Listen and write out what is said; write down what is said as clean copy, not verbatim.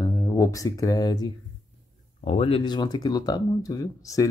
O Sicredi. Olha, eles vão ter que lutar muito, viu? Se